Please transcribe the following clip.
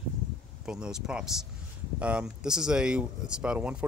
Bullnose props. This is it's about a 1/40.